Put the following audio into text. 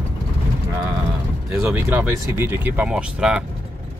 Resolvi gravar esse vídeo aqui para mostrar.